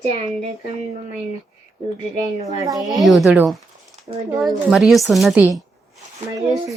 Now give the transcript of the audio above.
అంధకారమైన యూదుడైన వాడే యూదుడు. యూదుడు. మరియు సున్నతి. మరియు.